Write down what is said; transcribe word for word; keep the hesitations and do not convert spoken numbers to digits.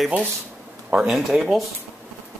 Tables, our end tables.